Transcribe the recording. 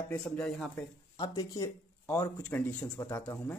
आपने समझा यहाँ पे। अब देखिए और कुछ कंडीशंस बताता हूँ मैं।